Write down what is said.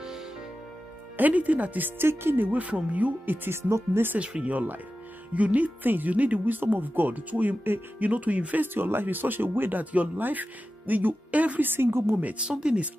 Anything that is taken away from you, it is not necessary in your life. You need things, you need the wisdom of God to invest your life in such a way that your life, you every single moment, something is